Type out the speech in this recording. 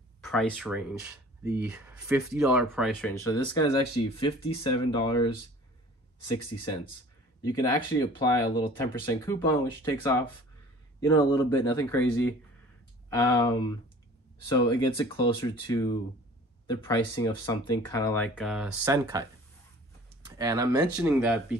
Price range, the $50 price range. So this guy's actually $57.60. You can actually apply a little 10% coupon, which takes off, you know, a little bit, nothing crazy. So it gets it closer to the pricing of something kind of like a Sencut. And I'm mentioning that